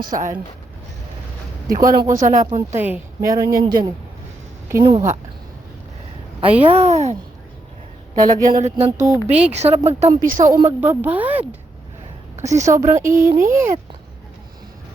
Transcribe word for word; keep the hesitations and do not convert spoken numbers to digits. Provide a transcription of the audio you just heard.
Saan. Di ko alam kung saan napunta eh. Meron yan dyan eh. Kinuha. Ayan. Lalagyan ulit ng tubig. Sarap magtampisaw o magbabad. Kasi sobrang init.